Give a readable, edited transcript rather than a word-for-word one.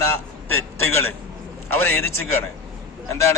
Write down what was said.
തെറ്റുകൾ അവരെഴുതിച്ചിരിക്കുകയാണ്. എന്താണ്?